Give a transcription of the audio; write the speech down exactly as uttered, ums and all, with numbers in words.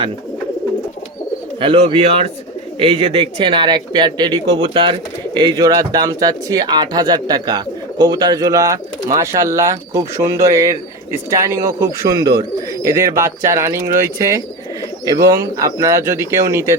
Hello viewers, এই যে দেখছেন আর এক পেয়ার টেডি কবুতর, এই জোড়ার দাম চাচ্ছি আট হাজার টাকা। কবুতর জোড়া মাশাল্লাহ খুব সুন্দর, এর স্ট্যান্ডিংও খুব সুন্দর। এদের বাচ্চা রানিং রয়েছে এবং আপনারা যদি কেউ নিতে।